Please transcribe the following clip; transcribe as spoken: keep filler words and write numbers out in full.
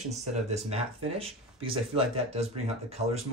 Instead of this matte finish, because I feel like that does bring out the colors more.